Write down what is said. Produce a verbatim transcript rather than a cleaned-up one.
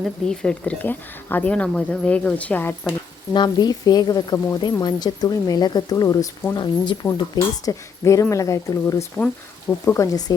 வந்து பீஃப் எடுத்திருக்கேன். அதையும் நம்ம இதை வேக வச்சு ஆட் பண்ணி, நான் பீஃப் வேக வைக்கும் போதே மஞ்சத்தூள், மிளகுத்தூள் ஒரு ஸ்பூன், இஞ்சி பூண்டு பேஸ்ட், வெறும் மிளகாய்த்தூள் ஒரு ஸ்பூன், உப்பு கொஞ்சம்.